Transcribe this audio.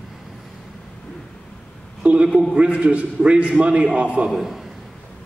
Political grifters raise money off of it.